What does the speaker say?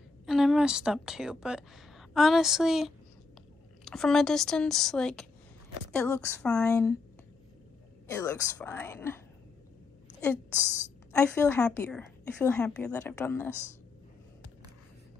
And I messed up too, but honestly, from a distance, like, it looks fine. It looks fine. I feel happier. I feel happier that I've done this.